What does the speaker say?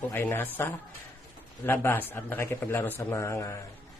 Po ay nasa labas at nakikipaglaro sa mga